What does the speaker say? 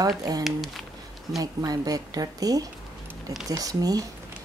And make my bag dirty. That's just me.